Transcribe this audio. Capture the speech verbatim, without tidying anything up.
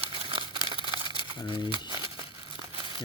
아이씨.